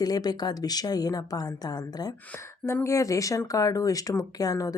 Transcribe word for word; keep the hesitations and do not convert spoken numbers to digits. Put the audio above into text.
ತಿಳಿಯಬೇಕಾದ ವಿಷಯ ಏನಪ್ಪ ಅಂತ ಅಂದರೆ, ನಮಗೆ ರೇಷನ್ ಕಾರ್ಡು ಎಷ್ಟು ಮುಖ್ಯ ಅನ್ನೋದು.